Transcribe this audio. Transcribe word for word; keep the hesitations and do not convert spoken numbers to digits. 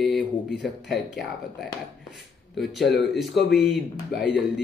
हो भी सकता है, क्या पता यार। तो चलो इसको भी भाई जल्दी।